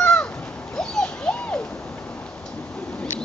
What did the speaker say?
Look at this.